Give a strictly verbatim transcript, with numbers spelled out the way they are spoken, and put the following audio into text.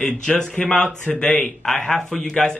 It just came out today. I have for you guys.